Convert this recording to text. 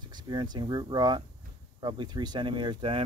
It's experiencing root rot, probably 3 centimeters diameter.